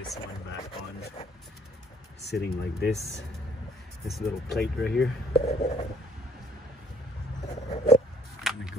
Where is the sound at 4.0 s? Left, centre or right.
Centre.